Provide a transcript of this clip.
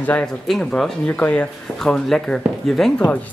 Zij heeft ook Ingebrows en hier kan je gewoon lekker je wenkbrauwtjes